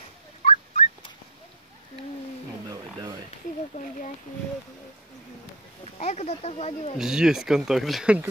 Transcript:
Ну давай, давай. Ты как он белоснежный. А я когда-то гладила. Есть контакт. Глянь.